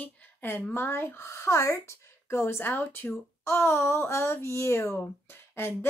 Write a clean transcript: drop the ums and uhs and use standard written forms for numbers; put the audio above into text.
And my heart goes out to all of you. And